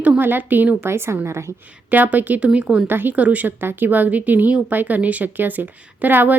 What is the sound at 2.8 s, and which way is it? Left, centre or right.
A woman's voice, right.